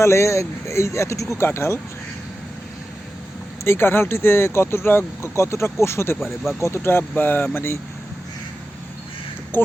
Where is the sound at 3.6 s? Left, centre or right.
Left.